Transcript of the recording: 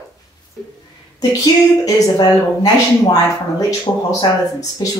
The Cube is available nationwide from electrical wholesalers and special